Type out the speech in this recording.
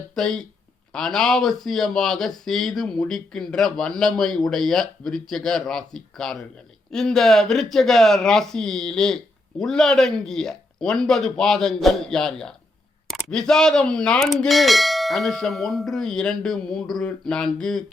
அனாவசியமாக செய்து முடிக்கின்ற வல்லமை உடைய விருச்சக ராசிக்காரர்களை. இந்த விருச்சக ராசியிலே உள்ளடங்கிய 9 பாதங்கள் யார் யார்? விசாகம் 4, அனுஷம் 1, 2, 3, 4.